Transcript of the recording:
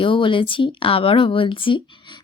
বলেছি, আবারও বলছি।